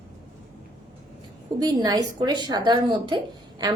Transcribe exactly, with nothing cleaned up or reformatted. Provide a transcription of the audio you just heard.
খুবই নাইস করে সাদার মধ্যে।